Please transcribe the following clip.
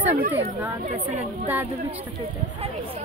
Vsem tem, no, da se ne da dobiti štafete.